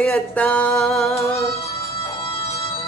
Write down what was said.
હતા.